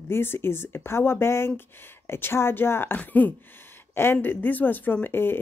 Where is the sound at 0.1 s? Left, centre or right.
Left.